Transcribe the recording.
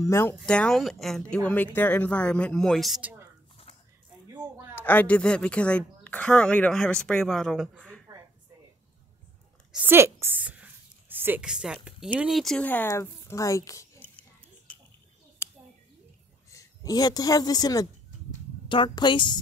Melt down and it will make their environment moist. I did that because I currently don't have a spray bottle. Six step. You need to have, like, you have to have this in a dark place.